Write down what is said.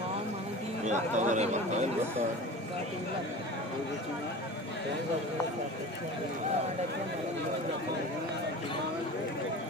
వస్తావా? రేపు వస్తావా? వెళ్ళిపోతావా?